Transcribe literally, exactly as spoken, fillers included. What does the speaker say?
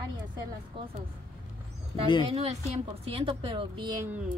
Y hacer las cosas. Tal Bien. vez no el cien por ciento, pero bien.